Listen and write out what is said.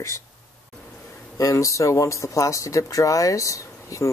And so once the Plasti Dip dries, you can